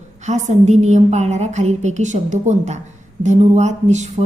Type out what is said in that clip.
हा संधी नियम पाळणारा खालीलपैकी शब्द कोणता? धनुर्वात, निष्फळ.